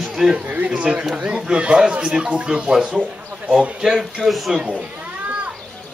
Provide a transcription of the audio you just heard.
Et c'est une double pince qui découpe le poisson en quelques secondes.